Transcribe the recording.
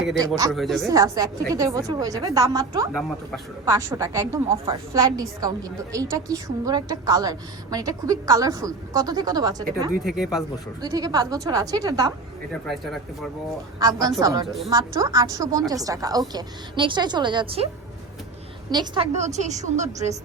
থেকে 1.5 বছর হয়ে যাবে। আছে, 1 থেকে 1.5 বছর হয়ে যাবে। দাম মাত্র? দাম মাত্র 500 টাকা। 500 টাকা, একদম offer, flat discount কিন্তু। এইটা কি সুন্দর একটা কালার, মানে এটা খুবই কালারফুল। কত থেকে কত বাচ্চাদের? এটা 2 থেকে 5 বছর। 2 থেকে 5 বছর আছে। এটার দাম? এটা প্রাইসটা রাখতে পারবো আফগান সালোয়ার দিয়ে মাত্র 850 টাকা। ওকে, নেক্সটটাই চলে যাচ্ছি। নেক্সট থাকবে হচ্ছে এই সুন্দর ড্রেস।